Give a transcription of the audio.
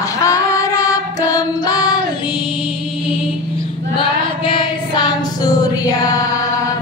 Harap kembali bagai sang surya.